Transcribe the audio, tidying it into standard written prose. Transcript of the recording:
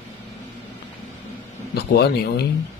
Nakuha ni oy.